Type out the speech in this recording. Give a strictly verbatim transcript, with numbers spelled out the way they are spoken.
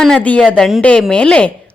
ನದಿಯ ದಂಡೆ ಮೇಲೆ.